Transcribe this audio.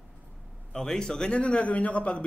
Okay, so ganyan yung gagawin nyo kapag